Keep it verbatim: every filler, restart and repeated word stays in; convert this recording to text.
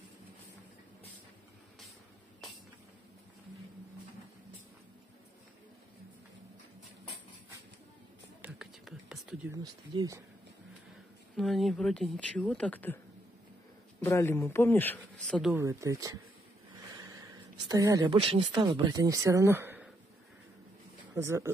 Так, эти по сто девяносто девять. Ну, они вроде ничего так-то. Брали мы, помнишь, садовые-то эти. Стояли, я больше не стала брать, они все равно за-,